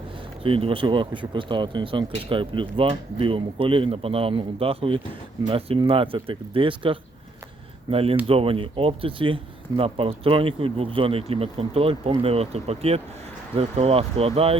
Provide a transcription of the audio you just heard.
Сьогодні до вашої уваги хочу представити Nissan Qashqai Plus 2 в білому кольорі на панорамному дахові, на 17 дисках, на лінзованій оптиці, на парктроніку, двохзонний клімат-контроль, повний електропакет, зеркала складають.